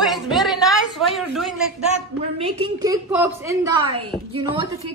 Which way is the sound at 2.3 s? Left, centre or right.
Right.